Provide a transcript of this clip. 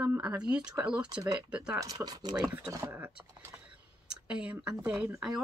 And I've used quite a lot of it, but that's what's left of that. And then I